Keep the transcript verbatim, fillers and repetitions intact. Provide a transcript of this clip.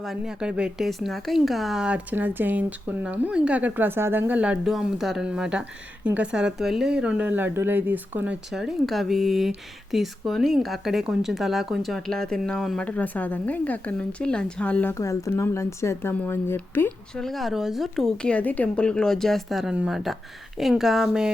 అవన్నీ అక్కడ పెట్టేసినాక ఇంకా అర్చన చేయించుకున్నాము. ఇంకా అక్కడ ప్రసాదంగా లడ్డు అమ్ముతారనమాట. ఇంకా శరత్ వెళ్ళి రెండు లడ్డూలు అవి తీసుకొని వచ్చాడు. ఇంకా అవి తీసుకొని ఇంకా అక్కడే కొంచెం తలా కొంచెం అట్లా తిన్నాం అనమాట ప్రసాదంగా. ఇంకా అక్కడ నుంచి లంచ్ హాల్లోకి వెళ్తున్నాం, లంచ్ చేద్దాము అని చెప్పి. యాక్చువల్గా ఆ రోజు టూకి అది టెంపుల్ క్లోజ్ చేస్తారనమాట. ఇంకా మే.